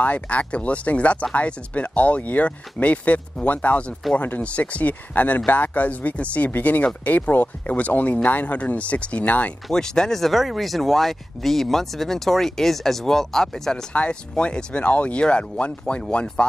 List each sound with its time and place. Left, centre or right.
0.0 s speech: left
9.7 s speech: centre
13.9 s speech: centre